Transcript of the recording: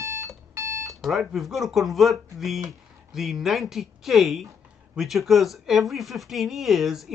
Right? We've got to convert the 90K, which occurs every 15 years,